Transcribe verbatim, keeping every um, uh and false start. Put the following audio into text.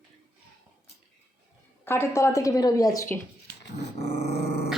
খাটের তলা থেকে বেরোবি আজকে।